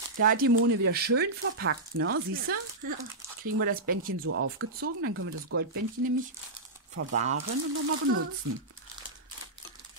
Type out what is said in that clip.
Da hat die Mone wieder schön verpackt, ne? Siehst du? Kriegen wir das Bändchen so aufgezogen, dann können wir das Goldbändchen nämlich verwahren und nochmal benutzen.